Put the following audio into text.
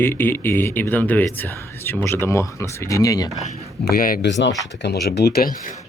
І будемо дивитися, чи може дамо на соєдинення. Бо я якби знав, що таке може бути.